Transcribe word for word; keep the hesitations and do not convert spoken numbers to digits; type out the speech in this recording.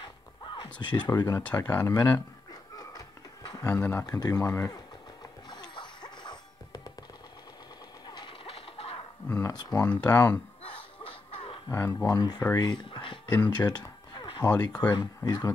So she's probably gonna tag out in a minute, and then I can do my move. And that's one down. And one very injured Harley Quinn. He's gonna